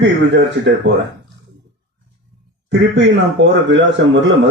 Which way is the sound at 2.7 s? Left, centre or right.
Right.